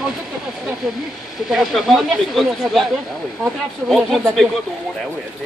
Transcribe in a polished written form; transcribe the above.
On dit que capacité affaiblie, c'est Quand je te parle, tu m'écoutes, c'est clair? On tape sur une agent de la On tu m'écoutes au moins. Ben oui.